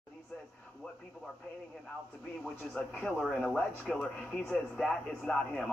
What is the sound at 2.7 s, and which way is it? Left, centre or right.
Speech, centre.